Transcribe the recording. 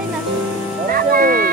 Okay.